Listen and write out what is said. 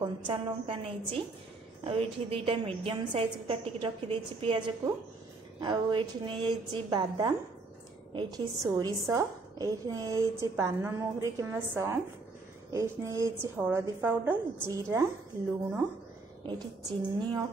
କଞ୍ଚା ଲଙ୍କା ନେଇଛି। ଆଉ ଏଇଠି ଦୁଇଟା ମିଡ଼ିୟମ୍ ସାଇଜ୍ କାଟିକି ରଖିଦେଇଛି ପିଆଜକୁ। ଆଉ ଏଇଠି ନେଇଯାଇଛି ବାଦାମ, ଏଇଠି ସୋରିଷ, ଏଇଠି ନେଇଯାଇଛି ପାନମହୁରି କିମ୍ବା ସୌମ୍ପ, ଏଇଠି ନେଇଯାଇଛି ହଳଦୀ ପାଉଡ଼ର, ଜିରା, ଲୁଣ, ଏଇଠି ଚିନି।